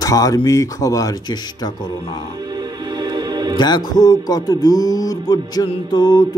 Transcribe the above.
ধার্মিক হবার চেষ্টা করো না। দেখো কত দূর পর্যন্ত।